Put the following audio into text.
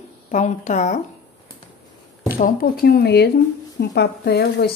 Pra untar. Só um pouquinho mesmo, com papel, vou.